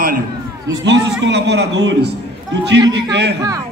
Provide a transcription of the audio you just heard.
Os nossos colaboradores do Tiro de Guerra.